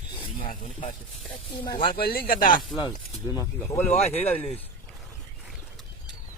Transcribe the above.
তোমার কইলি গাদা। বলে ওই সেই ইলিশ।